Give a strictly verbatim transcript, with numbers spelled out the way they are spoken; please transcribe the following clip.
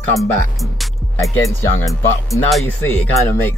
Come back against Young'un, but now you see it, it kind of makes